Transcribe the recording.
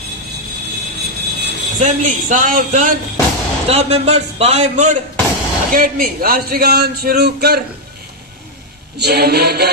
Assembly सावधान, staff members bye मुड़, academy राष्ट्रगान शुरू कर।